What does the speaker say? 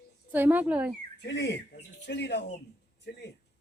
สวยมากเลย Chili, das ist Chili da oben. Chili.